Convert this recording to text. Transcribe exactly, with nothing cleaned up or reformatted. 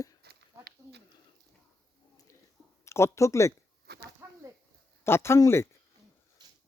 Kathak lake, Kathang lake.